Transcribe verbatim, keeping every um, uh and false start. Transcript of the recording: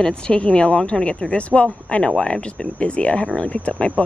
And it's taking me a long time to get through this. Well, I know why. I've just been busy. I haven't really picked up my book.